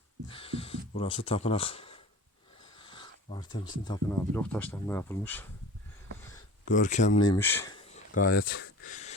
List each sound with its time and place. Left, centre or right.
0.3 s speech: centre
6.7 s speech: left
7.3 s speech: centre
7.9 s a sound: left